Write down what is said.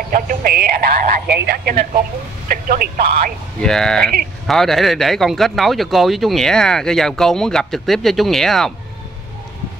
Cho chú Nghĩa đó là vậy đó, cho nên cô muốn xin số điện thoại. Dạ. Thôi để con kết nối cho cô với chú Nghĩa ha. Bây giờ cô muốn gặp trực tiếp với chú Nghĩa không?